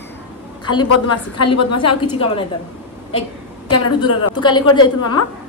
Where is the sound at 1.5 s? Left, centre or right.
Left.